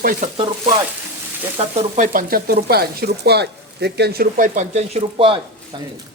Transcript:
रुपये, 70 रुपये, 71 रुपये, 75 रुपये, 80 रुपये, 81 रुपये, 85 रुपये. चांगले.